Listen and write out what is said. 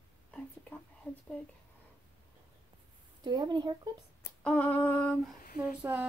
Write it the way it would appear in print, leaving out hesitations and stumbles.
I forgot my head's big. Do we have any hair clips? There's a.